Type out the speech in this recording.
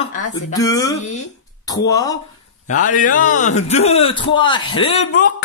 Ah, c'est 2, parti. 3. Allez, 1, 2, 3, حليب.